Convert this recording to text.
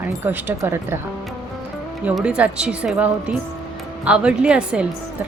आणि कष्ट करत राहा. एवढीच आजची सेवा होती. आवडली असेल तर.